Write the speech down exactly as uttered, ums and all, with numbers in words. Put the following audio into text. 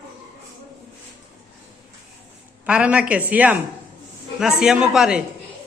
পারে না কে? সিয়াম না? সিয়ামও পারে।